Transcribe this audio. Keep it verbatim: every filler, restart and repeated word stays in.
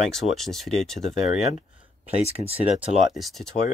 Thanks for watching this video to the very end. Please consider to like this tutorial.